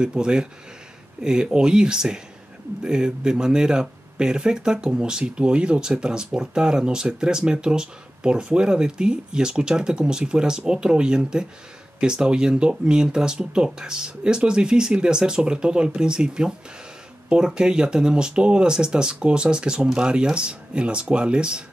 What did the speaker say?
De poder oírse de manera perfecta, como si tu oído se transportara, no sé, 3 metros por fuera de ti y escucharte como si fueras otro oyente que está oyendo mientras tú tocas. Esto es difícil de hacer, sobre todo al principio, porque ya tenemos todas estas cosas que son varias en las cuales